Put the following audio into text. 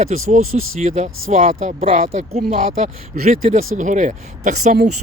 Свого сусіда, свата, брата, кумната, жителя Садгори. Так само в